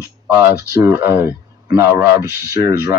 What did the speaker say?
52A. Now Robert Series.